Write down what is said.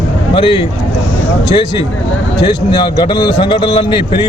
మరి చేసిన ఘటనలు సంఘటనలన్నీ పెరిగి.